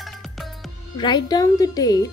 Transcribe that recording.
Write down the date.